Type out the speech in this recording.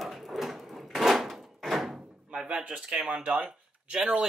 My vent just came undone. Generally,